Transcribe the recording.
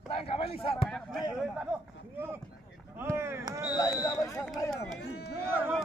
Line गाबायलै सार। Line गाबाय सार।